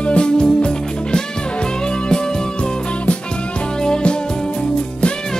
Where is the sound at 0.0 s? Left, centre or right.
Left.